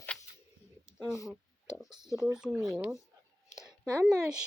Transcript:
Ага, так, зрозуміло. Мама.